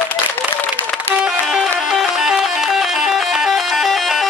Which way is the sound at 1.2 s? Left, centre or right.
Centre.